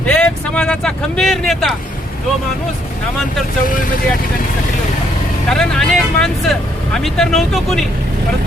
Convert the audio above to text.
एक समाजाचा खंबीर नेता, जो माणूस नामांतर चळवळीमध्ये या ठिकाणी सक्रिय होता. कारण अनेक माणसं, आम्ही तर नव्हतो कुणी, परंतु.